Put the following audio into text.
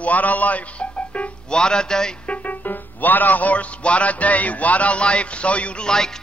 What a life, what a day, what a horse, what a day, what a life. So you'd like.